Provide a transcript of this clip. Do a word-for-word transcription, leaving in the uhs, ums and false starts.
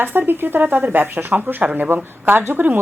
রাস্তার বিক্রেতারা তাদের ব্যবসা সম্প্রসারণ এবং কার্যকরী।